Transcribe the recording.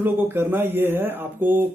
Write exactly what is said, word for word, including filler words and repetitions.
लोगों को करना ये है, आपको।